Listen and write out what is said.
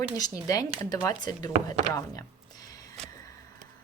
Сьогоднішній день, 22 травня.